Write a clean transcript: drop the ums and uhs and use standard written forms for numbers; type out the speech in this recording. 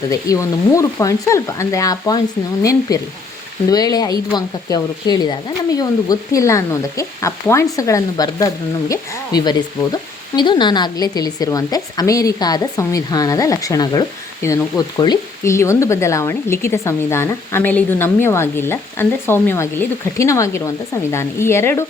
ಈ ಒಂದು ಮೂರು ಪಾಯಿಂಟ್ ಸ್ವಲ್ಪ, ಅಂದರೆ ಆ ಪಾಯಿಂಟ್ಸ್ ನೀವು ನೆನಪಿರಲಿ. ಒಂದು ವೇಳೆ 5 ಅಂಕಕ್ಕೆ ಅವರು ಕೇಳಿದಾಗ ನಮಗೆ ಒಂದು ಗೊತ್ತಿಲ್ಲ ಅನ್ನೋದಕ್ಕೆ ಆ ಪಾಯಿಂಟ್ಸ್ಗಳನ್ನು ಬರೆದಾದ್ರೂ ನಮಗೆ ವಿವರಿಸ್ಬೋದು. ಇದು ನಾನಾಗಲೇ ತಿಳಿಸಿರುವಂತೆ ಅಮೇರಿಕಾದ ಸಂವಿಧಾನದ ಲಕ್ಷಣಗಳು, ಇದನ್ನು ಓದ್ಕೊಳ್ಳಿ. ಇಲ್ಲಿ ಒಂದು ಬದಲಾವಣೆ, ಲಿಖಿತ ಸಂವಿಧಾನ. ಆಮೇಲೆ ಇದು ನಮ್ಯವಾಗಿಲ್ಲ, ಅಂದರೆ ಸೌಮ್ಯವಾಗಿಲ್ಲ, ಇದು ಕಠಿಣವಾಗಿರುವಂಥ ಸಂವಿಧಾನ. ಈ ಎರಡು.